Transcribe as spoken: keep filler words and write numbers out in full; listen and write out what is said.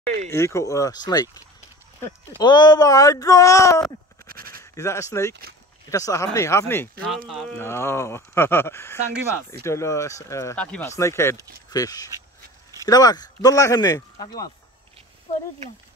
Eco uh, snake. Oh my God! Is that a snake? এটা half নি, half নি? No. সাঙ্গি মাছ। এটা হলো টাকি মাছ। Snake head fish. কিটা বাক দোল্লা কেমনে? টাকি মাছ।